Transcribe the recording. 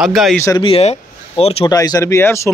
आगा Eicher भी है और छोटा आइसर भी है और।